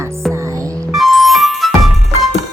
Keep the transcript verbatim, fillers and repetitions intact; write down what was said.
Pasay.